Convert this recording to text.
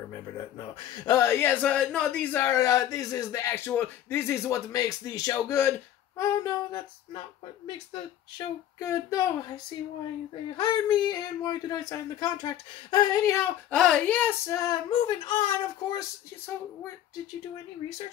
Remember that. No. Yes, no, these are, this is the actual, this is what makes the show good. Oh, no, that's not what makes the show good. No, I see why they hired me and why did I sign the contract. Anyhow, yes, moving on, of course. So, where did you do any research?